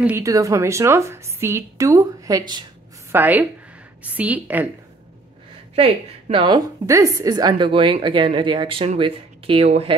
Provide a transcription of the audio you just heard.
Lead to the formation of C2H5Cl. Right, now this is undergoing again a reaction with KOH.